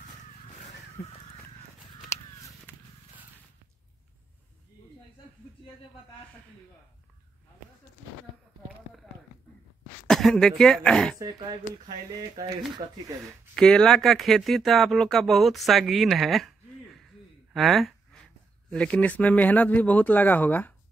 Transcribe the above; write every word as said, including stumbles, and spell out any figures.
देखिए से कै गुल खैले कै गुल कथी कैले। केला का खेती तो आप लोग का बहुत सागीन है, हैं, लेकिन इसमें मेहनत भी बहुत लगा होगा।